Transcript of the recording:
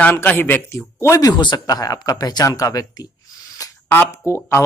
का ही व्यक्ति हो, कोई भी हो सकता है आपका पहचान का व्यक्ति, आपको।